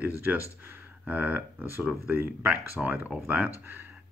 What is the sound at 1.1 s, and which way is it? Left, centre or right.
Speech, right.